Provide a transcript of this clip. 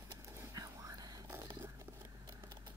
I want it.